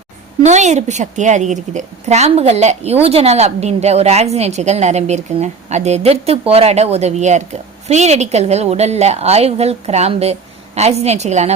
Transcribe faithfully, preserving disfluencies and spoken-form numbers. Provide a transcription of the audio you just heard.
நோய் எதிர்ப்பு சக்தியை அதிகரிக்குது. கிராம்புகளில் யூஜனால் அப்படின்ற ஒரு ஆக்சிஜனேற்றிகள் நிரம்பி இருக்குங்க. அது எதிர்த்து போராட உதவியா இருக்கு. ஃப்ரீ ரெடிக்கல்கள் உடல்ல ஆய்வுகள் கிராம்பு ஆக்சிஜனேற்றிகளான.